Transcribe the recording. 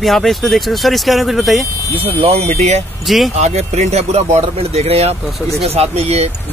यहाँ पे इस पे देख सकते हो। सर इसके बारे में कुछ बताइए। ये सर लॉन्ग मिडी है जी, आगे प्रिंट है, पूरा बॉर्डर प्रिंट देख रहे हैं आप। इसमें साथ में ये।